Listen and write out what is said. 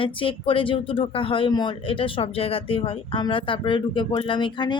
Check করে যেহেতু ঢোকা হয় মল, এটা সব জায়গাতেই হয়। আমরা তারপরে ঢুকে পড়লাম এখানে।